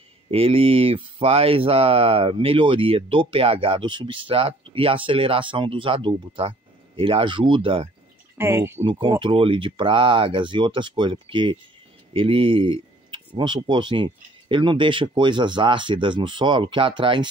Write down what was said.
Ele faz a melhoria do pH do substrato e a aceleração dos adubos, tá? Ele ajuda no controle de pragas e outras coisas, porque ele, vamos supor assim, ele não deixa coisas ácidas no solo que atraem.